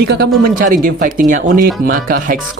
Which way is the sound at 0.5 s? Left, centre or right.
Right.